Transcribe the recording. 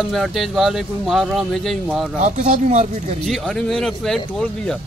मैं अटैच वाले को मार रहा, मुझे ही मार रहा। आपके साथ भी मारपीट करी? जी, अरे मेरा पैर तोड़ दिया।